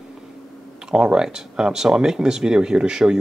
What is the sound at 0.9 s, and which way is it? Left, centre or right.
Speech, centre.